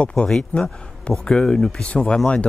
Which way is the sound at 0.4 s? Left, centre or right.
Left.